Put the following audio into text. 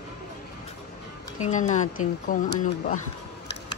Tingnan natin kung ano ba.